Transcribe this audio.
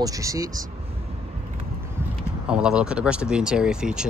Upholstery seats. And we'll have a look at the rest of the interior features.